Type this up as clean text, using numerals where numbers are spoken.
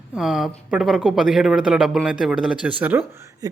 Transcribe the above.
ఇప్పటి వరకు 17 విడతల డబ్బులను అయితే విడుదల చేశారు.